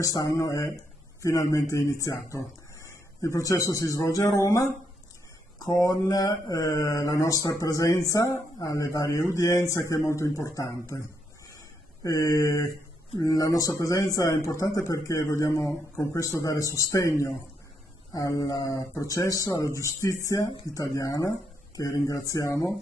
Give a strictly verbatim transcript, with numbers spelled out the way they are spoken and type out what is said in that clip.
Quest'anno è finalmente iniziato. Il processo si svolge a Roma con eh, la nostra presenza alle varie udienze, che è molto importante. E la nostra presenza è importante perché vogliamo con questo dare sostegno al processo, alla giustizia italiana, che ringraziamo.